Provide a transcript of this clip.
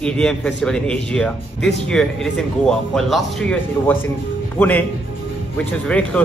EDM festival in Asia. This year it is in Goa. For last 3 years it was in Pune, which was very close.